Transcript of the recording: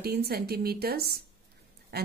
13 centimeters. And